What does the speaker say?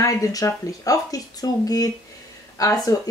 Leidenschaftlich auf dich zugeht. Also